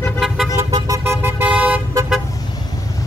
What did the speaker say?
(no speech)